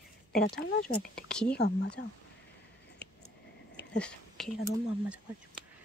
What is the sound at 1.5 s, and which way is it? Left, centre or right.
Speech, left.